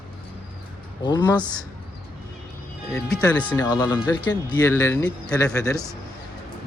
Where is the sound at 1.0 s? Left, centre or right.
Centre.